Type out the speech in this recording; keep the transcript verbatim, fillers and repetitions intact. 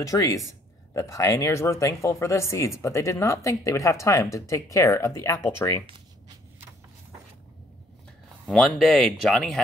The trees. The pioneers were thankful for the seeds, but they did not think they would have time to take care of the apple tree. One day, Johnny had